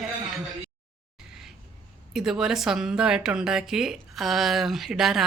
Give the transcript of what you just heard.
ഇതുപോലെ സ്വന്തമായിട്ടുണ്ടാക്കി ഇടാൻ.